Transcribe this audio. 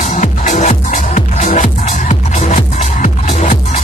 (no speech)